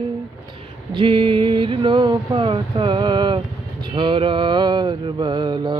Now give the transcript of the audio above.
জীর্ণ পাতা ঝরার বেলা।